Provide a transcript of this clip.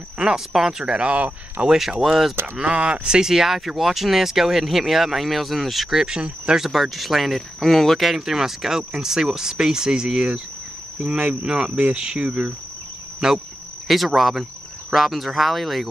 I'm not sponsored at all. I wish I was, but I'm not. CCI, if you're watching this, go ahead and hit me up. My email's in the description. There's a bird just landed. I'm gonna look at him through my scope and see what species he is. He may not be a shooter. Nope. He's a robin. Robins are highly legal.